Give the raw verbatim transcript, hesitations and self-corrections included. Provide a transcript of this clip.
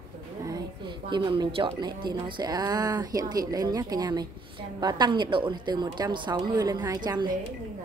Đấy. Khi mà mình chọn này thì nó sẽ hiển thị lên nhé cả nhà mình. Và tăng nhiệt độ này từ một trăm sáu mươi lên hai trăm này.